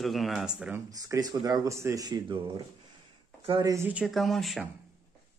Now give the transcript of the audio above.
Dumneavoastră, scris cu dragoste și dor, care zice cam așa.